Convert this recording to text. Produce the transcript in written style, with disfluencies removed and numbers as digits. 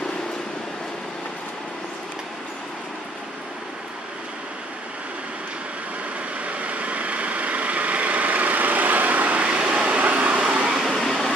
(no speech)